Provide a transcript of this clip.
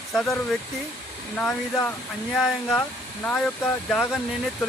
సదరు వ్యక్తి నా మీద అన్యాయంగా నా యొక్క జాగాన్ని నేనే.